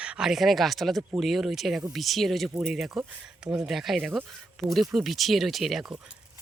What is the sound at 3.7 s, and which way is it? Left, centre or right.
Speech, centre.